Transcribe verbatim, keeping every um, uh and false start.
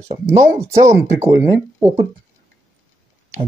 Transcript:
Все. Но в целом прикольный опыт.